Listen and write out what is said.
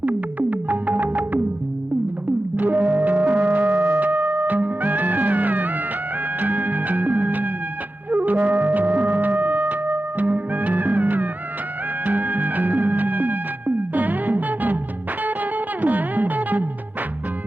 (no speech)